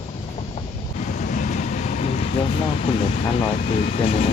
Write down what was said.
Nws tsis tau noj kuj lawv qab los ces cia nws.